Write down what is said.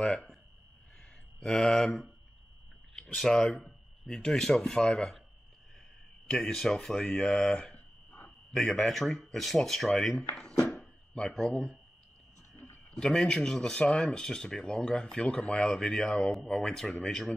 That. So you do yourself a favour, get yourself the bigger battery. It slots straight in, no problem. Dimensions are the same, it's just a bit longer. If you look at my other video, I went through the measurements.